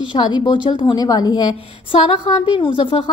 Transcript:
शादी बहुत जल्द होने वाली है। सारा खान भी नूर ज़फ़र।